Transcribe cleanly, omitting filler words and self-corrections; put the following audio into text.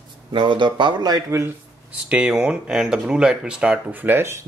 Now the power light will stay on and the blue light will start to flash.